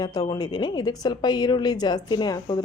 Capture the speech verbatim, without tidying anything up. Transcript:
ತೊಗೊಂಡಿದ್ದೀನಿ. ಇದಕ್ಕೆ ಸ್ವಲ್ಪ ಈರುಳ್ಳಿ ಜಾಸ್ತಿನೇ ಹಾಕಿದ್ರು.